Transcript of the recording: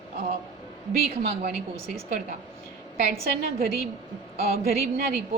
ભીખ માંગવાની કોશિશ કરતા. પેટસનના ગરીબના રિપોર્ટ.